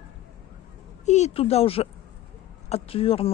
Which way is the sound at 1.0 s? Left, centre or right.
Left.